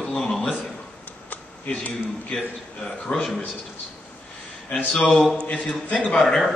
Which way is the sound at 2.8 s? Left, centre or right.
Left.